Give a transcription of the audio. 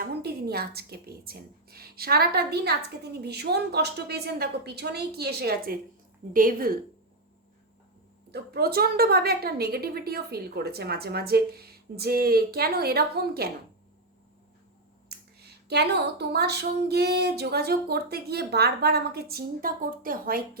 যেমনটি তিনি আজকে পেয়েছেন। সারাটা দিন আজকে তিনি ভীষণ কষ্ট পেয়েছেন। দেখো পিছনেই কি এসে গেছে, ডেভিল। তো প্রচণ্ডভাবে একটা নেগেটিভিটিও ফিল করেছে মাঝে মাঝে, যে কেন এরকম, কেন কেন তোমার সঙ্গে যোগাযোগ করতে গিয়ে বারবার আমাকে চিন্তা করতে হয়।